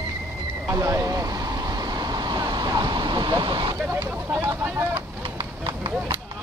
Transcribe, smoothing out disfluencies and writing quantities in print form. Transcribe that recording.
Allein.